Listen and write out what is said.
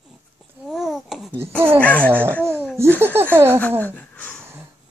Yeah. Yeah.